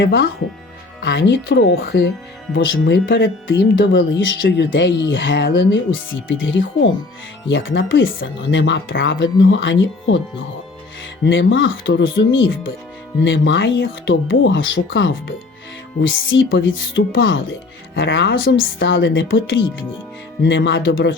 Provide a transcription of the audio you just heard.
Перевагу? Ані трохи, бо ж ми перед тим довели, що юдеї й гелени усі під гріхом, як написано, нема праведного ані одного. Нема хто розумів би, немає хто Бога шукав би. Усі повідступали, разом стали непотрібні, нема.